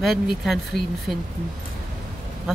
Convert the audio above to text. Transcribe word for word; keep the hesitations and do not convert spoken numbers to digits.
Werden wir keinen Frieden finden.